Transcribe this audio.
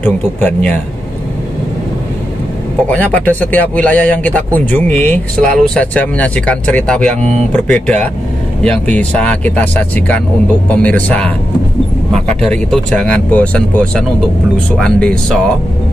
Kedungtubannya. Pokoknya pada setiap wilayah yang kita kunjungi selalu saja menyajikan cerita yang berbeda yang bisa kita sajikan untuk pemirsa. Maka dari itu jangan bosan-bosan untuk belusukan desa.